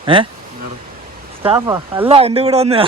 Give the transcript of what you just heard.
സ്റ്റാഫാ? അല്ല, എന്റെ കൂടെ വന്ന.